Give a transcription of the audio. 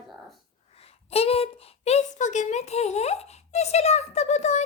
Evet, biz bugün Mete ile Neşeli Ahtapot.